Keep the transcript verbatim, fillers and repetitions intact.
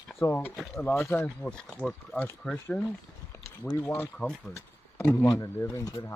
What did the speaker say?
So a lot of times, we're, we're, as Christians, we want comfort. We want to live in good.